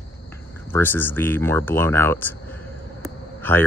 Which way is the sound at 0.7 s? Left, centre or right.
Centre.